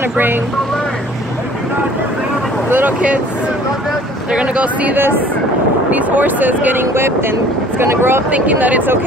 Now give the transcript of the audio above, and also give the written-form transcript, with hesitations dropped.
Bring little kids. They're gonna go see these horses getting whipped, and it's gonna grow up thinking that it's okay.